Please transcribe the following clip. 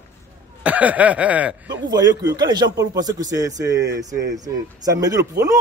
Donc vous voyez que quand les gens parlent, vous pensez que ça met le pouvoir. Non.